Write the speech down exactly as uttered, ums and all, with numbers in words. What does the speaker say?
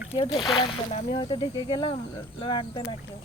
কেউ ঢেকে রাখবে না। আমি হয়তো ঢেকে গেলাম, রাখবে না কেউ।